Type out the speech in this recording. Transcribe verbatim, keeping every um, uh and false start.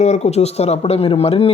వరకు చూస్తారు. అప్పుడే మీరు మరిన్ని.